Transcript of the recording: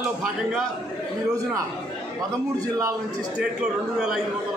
భాగంగా ఈ రోజున 13 జిల్లాల నుంచి స్టేట్లో 2500.